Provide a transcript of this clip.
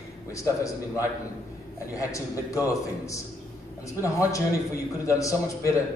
Where stuff hasn't been right and you had to let go of things. And it's been a hard journey for you. You could have done so much better.